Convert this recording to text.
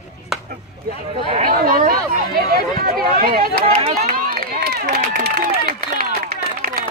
Hey, there's an RBI, there's an RBI. That's right, you did your job.